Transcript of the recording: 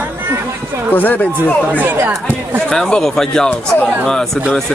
Cosa ne pensi del torneo? È un poco fagliato, ma se dovesse.